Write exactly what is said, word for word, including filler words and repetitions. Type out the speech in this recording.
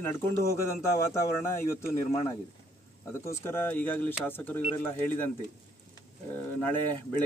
ನಡ್ಕೊಂಡು ಹೋಗದಂಥ ವಾತಾವರಣ ಇವತ್ತು ನಿರ್ಮಾಣ ಆಗಿದೆ. ಅದಕ್ಕೋಸ್ಕರ ಈಗಾಗಲೇ ಶಾಸಕರು ಇವರೆಲ್ಲ ಹೇಳಿದಂತೆ ನಾಳೆ ಬೆಳಗ್ಗೆ.